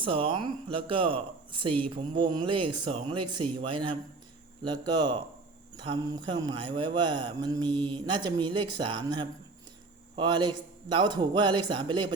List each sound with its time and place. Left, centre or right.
0.0 s speech: right